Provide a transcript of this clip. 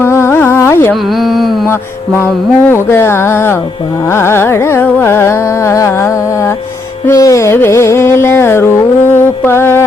మాయమ్మ మమ్ముగా పాడవా. వేవేల రూప.